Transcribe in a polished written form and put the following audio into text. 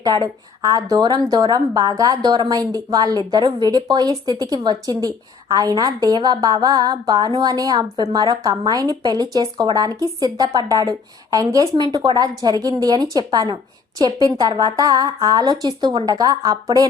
పెట్టాడు. ఆ దూరం దూరం బాగా దూరమైంది. వాళ్ళిద్దరూ విడిపోయే స్థితికి వచ్చింది. అయినా దేవబావ భాను అనే మరొక అమ్మాయిని పెళ్లి చేసుకోవడానికి సిద్ధపడ్డాడు. ఎంగేజ్మెంట్ కూడా జరిగింది అని చెప్పాను. చెప్పిన తర్వాత ఆలోచిస్తూ ఉండగా అప్పుడే.